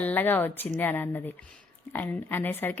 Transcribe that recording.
తెల్లగా వచ్చింది అని అన్నది. అనేసరికి.